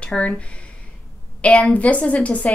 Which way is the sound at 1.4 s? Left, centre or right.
Left.